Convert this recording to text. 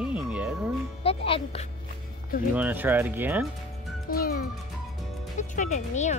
Edward. Let's add. You want to try it again? Yeah. Let's try the neon.